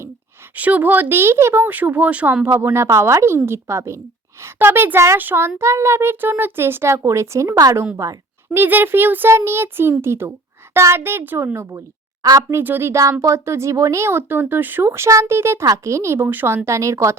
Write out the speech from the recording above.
শুভ দিক এবং শুভ সম্ভাবনা পাওয়ার ইঙ্গিত পাবেন। তবে যারা সন্তান লাভের জন্য চেষ্টা করেছেন বারংবার, নিজের ফিউচার নিয়ে চিন্তিত, তাদের জন্য বলি, আপনি যদি দাম্পত্য জীবনে অত্যন্ত সুখ শান্তিতে থাকেন এবং সন্তানের কথা